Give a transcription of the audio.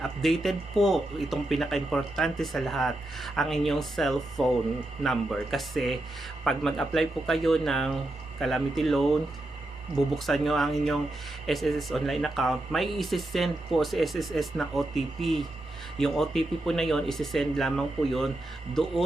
Updated po itong pinaka-importante sa lahat, ang inyong cellphone number. Kasi pag mag-apply po kayo ng calamity loan, bubuksan nyo ang inyong SSS online account, may isi-send po si SSS na OTP. Yung OTP po na yon, isi-send lamang po yon doon.